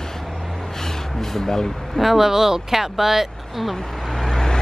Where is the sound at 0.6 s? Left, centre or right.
Centre.